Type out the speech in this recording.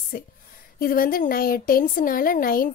இது வந்து டென்ஸ்னால 9.